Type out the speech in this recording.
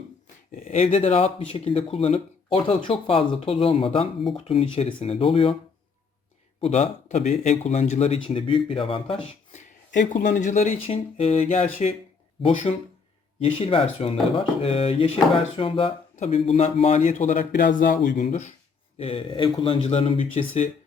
Evde de rahat bir şekilde kullanıp ortalık çok fazla toz olmadan bu kutunun içerisine doluyor. Bu da tabii ev kullanıcıları için de büyük bir avantaj. Ev kullanıcıları için gerçi Bosch'un yeşil versiyonları var. Yeşil versiyonda tabii bunlar maliyet olarak biraz daha uygundur. Ev kullanıcılarının bütçesi.